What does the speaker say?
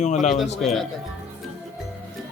Yung allowance kaya?